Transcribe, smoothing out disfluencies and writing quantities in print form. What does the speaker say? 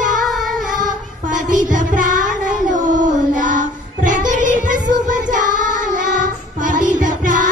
పతిత ప్రాణలోల ప్రకటిత శుభజాల పతిత.